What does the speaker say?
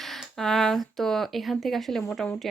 তো এখান থেকে আসলে মোটামুটি।